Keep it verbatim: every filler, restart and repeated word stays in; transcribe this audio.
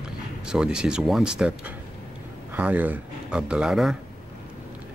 So this is one step higher up the ladder.